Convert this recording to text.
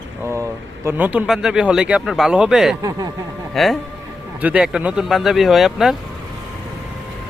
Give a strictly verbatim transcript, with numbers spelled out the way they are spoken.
ও, তো নতুন পাঞ্জাবি হলে কি আপনার ভালো হবে? হ্যাঁ, যদি একটা নতুন পাঞ্জাবি হয় আপনার।